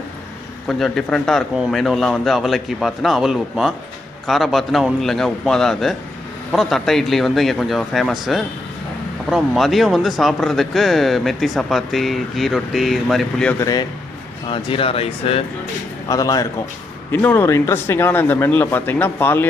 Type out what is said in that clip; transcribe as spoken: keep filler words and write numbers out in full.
கொஞ்சம் டிஃப்ரெண்ட்டாக இருக்கும் மெனுலாம் வந்து. அவலக்கி பாத்துனா அவல் உப்புமா, கார பாத்துனா ஒன்றும் இல்லைங்க, உப்புமா தான் அது. அப்புறம் தட்டை இட்லி வந்து இங்கே கொஞ்சம் ஃபேமஸ்ஸு. அப்புறம் மதியம் வந்து சாப்பிட்றதுக்கு மெத்தி சப்பாத்தி, கீ ரொட்டி, இது மாதிரி புளியோதரை, ஜீரா ரைஸு அதெல்லாம் இருக்கும். இன்னொன்று ஒரு இன்ட்ரெஸ்டிங்கான இந்த மெனுவில் பார்த்தீங்கன்னா பாலியா.